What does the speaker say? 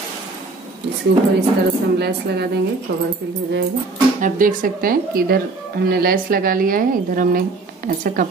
इसके ऊपर इस तरह से हम लेस लगा देंगे, कवर फिल हो जाएगा। आप देख सकते हैं कि इधर हमने लेस लगा लिया है, इधर हमने ऐसा कपड़ा।